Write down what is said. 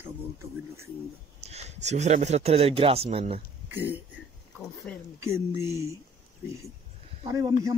Volta quella figura. Si potrebbe trattare del Grassman. Che Confermo. Che mi pareva mi chiamasse.